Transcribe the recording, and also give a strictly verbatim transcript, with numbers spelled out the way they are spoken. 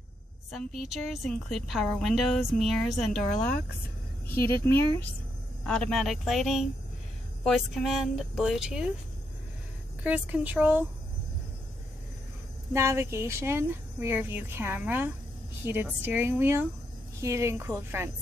Some features include power windows, mirrors, and door locks, heated mirrors, automatic lighting, voice command, Bluetooth, cruise control, navigation, rear view camera, heated steering wheel, heated and cooled front.